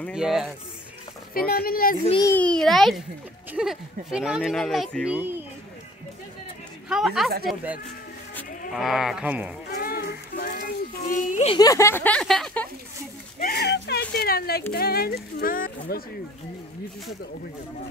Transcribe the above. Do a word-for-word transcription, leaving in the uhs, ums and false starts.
Yes. Phenomenal as me, right? Phenomenal like you. Me. How I asked Ah, come on. I did, I'm like that. Unless you, you, you just have to open your mind.